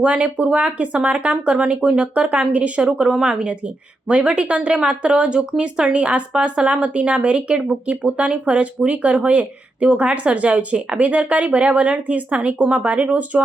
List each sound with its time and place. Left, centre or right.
0.0 s a woman's voice: right